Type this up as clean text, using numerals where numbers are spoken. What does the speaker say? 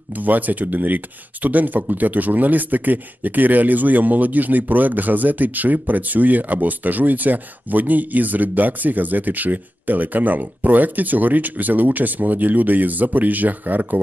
21 рік, студент факультету журналістики, який реалізує молодіжний проект газети чи працює або стажується в одній із редакцій газети чи телеканалу. В проекті цьогоріч взяли участь молоді люди із Запоріжжя, Харкова,